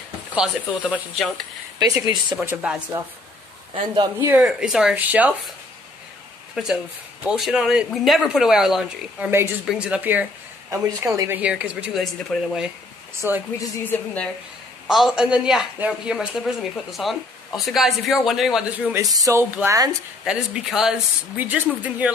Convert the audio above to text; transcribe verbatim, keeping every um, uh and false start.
Closet filled with a bunch of junk. Basically just a bunch of bad stuff. And um, here is our shelf. A bunch of bullshit on it. We never put away our laundry. Our maid just brings it up here, and we just kind of leave it here because we're too lazy to put it away. So like we just use it from there. I'll, and then yeah, there here are my slippers. Let me put this on. Also guys, if you're wondering why this room is so bland, that is because we just moved in here.